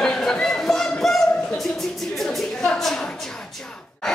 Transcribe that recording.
Tick, tick, tick, tick, tick. Cha, cha, cha.